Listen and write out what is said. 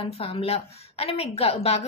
Formula అని మీకు బాగా.